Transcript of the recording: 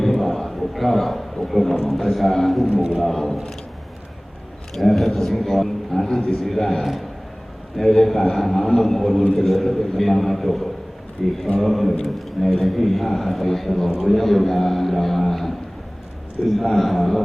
พระบาทปกเกล้าปกกระหม่อมราชการทุกหมู่เหล่า และพระสงฆ์นิกรหาที่ติดไม่ได้ ในโอกาสมหามงคลเฉลิมพระชนมมาจบอีกครั้งหนึ่งในวันที่ 5 ธันวาคมตลอดระยะเวลายาวนาน ซึ่งใต้ฝ่าละ